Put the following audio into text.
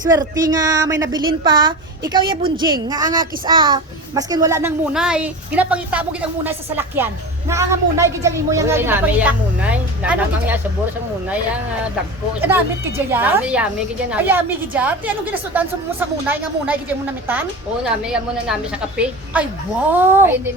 Swerte nga may nabilin pa. Ikaw ya, Bunjing, ngaa nga kis-a, maskin wala nang munay, ginapangita mo gid ang munay sa salakyan. Ngaa nga munay gid ang imo ya nga ginapangita? Uy, nami yang munay. Ano gid ya sabor sa munay, ang dagko. Namit gid ya? Nami, yummy gid ya, nami. Ay, yummy gid ya. Ti anong ginasud-an mo sa munay nga munay gid ya mo namitan? Oo, nami, amo na nami sa kape. Ay, wow. Ay, hindi.